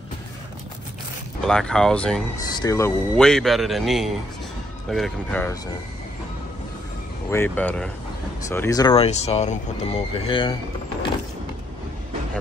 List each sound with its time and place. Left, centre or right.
1.4 s speech: centre
7.2 s speech: centre